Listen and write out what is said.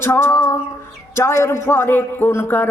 ছ, চয়ের পরে কোন কার।